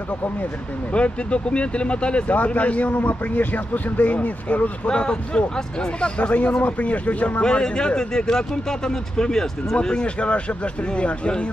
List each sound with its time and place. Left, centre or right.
0.9 s speech: left
2.3 s a man's voice: left
4.8 s speech: left
7.4 s speech: left